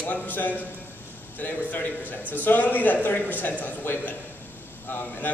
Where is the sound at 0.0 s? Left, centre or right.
Left.